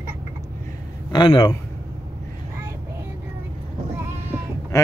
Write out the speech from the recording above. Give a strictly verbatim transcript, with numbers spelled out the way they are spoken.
I know. My pants are wet.